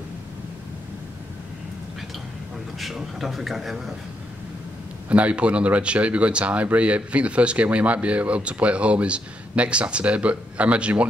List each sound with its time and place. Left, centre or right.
2.8 s a man's voice: centre
5.1 s speech: centre